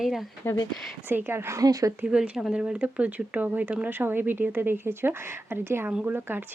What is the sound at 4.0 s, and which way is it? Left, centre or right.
Speech, right.